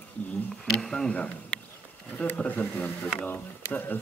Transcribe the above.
I Mustanga reprezentującego CS.